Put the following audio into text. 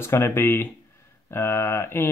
It's going to be